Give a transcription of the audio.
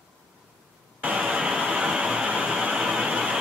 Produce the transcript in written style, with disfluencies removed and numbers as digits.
(no speech)